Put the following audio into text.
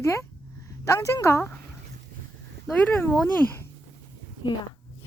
이게? 땅진가? 너 이름이 뭐니? 얘야.